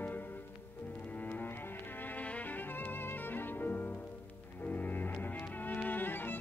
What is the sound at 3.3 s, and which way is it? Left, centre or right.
Music, left.